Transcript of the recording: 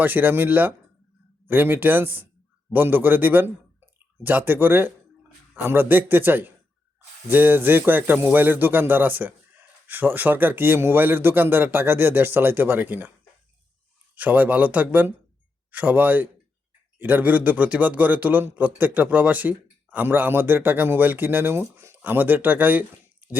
প্রবাসীরা মিল্লা রেমিটেন্স বন্ধ করে দিবেন, যাতে করে আমরা দেখতে চাই যে যে কয়েকটা মোবাইলের দোকানদার আছে, সরকার কি এই মোবাইলের দোকানদারের টাকা দিয়ে দেশ চালাইতে পারে কিনা। সবাই ভালো থাকবেন, সবাই এটার বিরুদ্ধে প্রতিবাদ গড়ে তুলুন। প্রত্যেকটা প্রবাসী, আমরা আমাদের টাকায় মোবাইল কিনে নেব, আমাদের টাকায়।